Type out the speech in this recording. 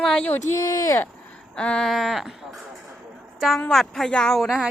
มาอยู่ที่ จังหวัดพะเยานะคะ